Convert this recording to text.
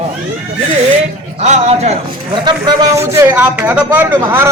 ఇది ఆ ఆచారం. వ్రత ప్రభావం చే ఆ పేదపాలుడు.